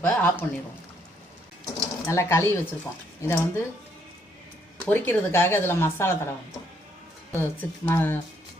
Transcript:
இப்போ ஆஃப் பண்ணிடுவோம். நல்லா கழுவி வச்சுருக்கோம். இதை வந்து பொரிக்கிறதுக்காக அதில் மசாலா தடவணும்.